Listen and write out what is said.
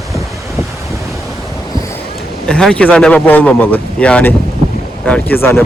Herkes anne baba olmamalı. Yani herkes anne.